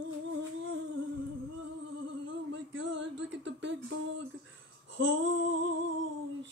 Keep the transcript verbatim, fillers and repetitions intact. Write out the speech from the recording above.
Oh my god, look at the big bug. Oh.